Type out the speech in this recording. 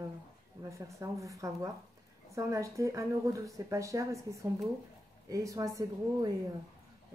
On va faire ça, on vous fera voir. Ça, on a acheté 1,12 €. C'est pas cher parce qu'ils sont beaux et ils sont assez gros et.